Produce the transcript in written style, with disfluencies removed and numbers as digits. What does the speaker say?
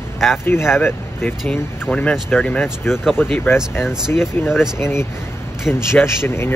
After you have it, 15, 20 minutes, 30 minutes, do a couple of deep breaths and see if you notice any congestion in your